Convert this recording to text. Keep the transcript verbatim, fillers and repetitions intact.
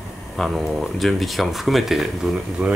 あの準備期間も含めてどの、どのよう